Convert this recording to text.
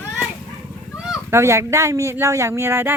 เราอยากมีรายได้